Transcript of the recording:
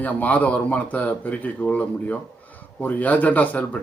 நீங்கள் மாத வருமானத்தை பெருக்கிக் கொள்ள முடியும். ஒரு ஏஜெண்ட்டாக செயல்பட்டு.